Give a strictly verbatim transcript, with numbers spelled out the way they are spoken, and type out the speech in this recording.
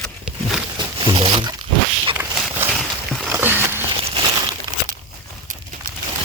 คุณดอก